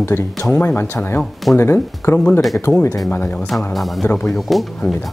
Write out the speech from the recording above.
분들이 정말 많잖아요. 오늘은 그런 분들에게 도움이 될 만한 영상을 하나 만들어 보려고 합니다.